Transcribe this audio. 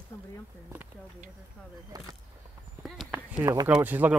Somebody up there, Shelby, I just saw their head. She's looking over. She's looking.